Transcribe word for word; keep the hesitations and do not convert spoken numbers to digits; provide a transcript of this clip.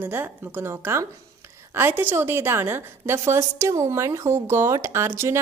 നമുക്ക് നോക്കാം. ആദ്യത്തെ ചോദ്യം ഇതാണ്: The first woman who got Arjuna.